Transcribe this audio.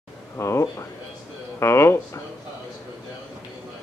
Oh. Oh.